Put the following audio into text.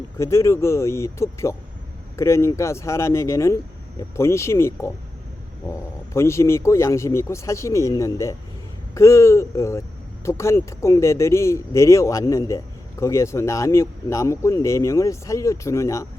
그들의 그 이 투표, 그러니까 사람에게는 본심이 있고 양심이 있고 사심이 있는데 그 북한 특공대들이 내려왔는데 거기에서 나무꾼 4명을 살려주느냐.